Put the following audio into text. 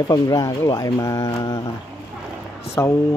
Phân ra các loại mà sâu.